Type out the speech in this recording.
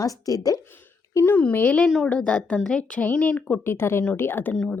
ಮಸ್ತ್ ಇದೆ. ಇನ್ನು ಮೇಲೆ ನೋಡೋದಾತಂದರೆ ಚೈನ್ ಏನು ಕೊಟ್ಟಿದ್ದಾರೆ ನೋಡಿ, ಅದನ್ನು.